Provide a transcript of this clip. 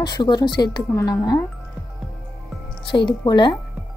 சுகரும் சேர்த்துக்கணும் நம்ம. ஸோ இது போல்.